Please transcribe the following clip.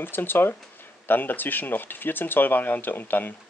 15 Zoll, dann dazwischen noch die 14 Zoll Variante und dann